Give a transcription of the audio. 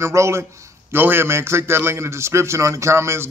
And rolling, go ahead, man. Click that link in the description or in the comments.